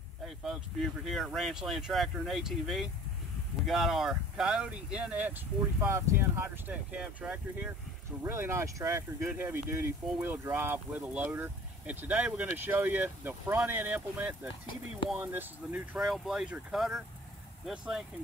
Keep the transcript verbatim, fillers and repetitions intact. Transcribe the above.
Hey folks, Buford here at Ranchland Tractor and A T V. We got our Kioti N X forty-five ten Hydrostat cab tractor here. It's a really nice tractor, good heavy duty, four-wheel drive with a loader. And today we're gonna show you the front end implement, the T B one. This is the new Trailblazer cutter. This thing can